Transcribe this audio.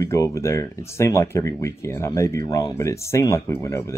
We go over there. It seemed like every weekend. I may be wrong, but it seemed like we went over there.